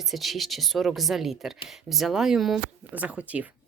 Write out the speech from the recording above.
36 чи 40 за літр. Взяла йому, захотів.